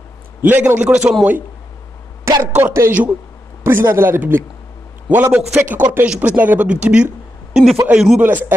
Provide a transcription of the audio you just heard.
Léegi nag li ko desoon mooy carte cortège président de la République, wala boog fekk cortège président de la République ci biir, indi fa ay ruube.